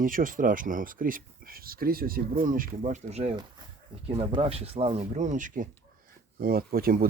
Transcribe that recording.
Нічого страшного, скрізь оці брунечки, бачите, вже от які набракші, славні брунечки. От, потім буде.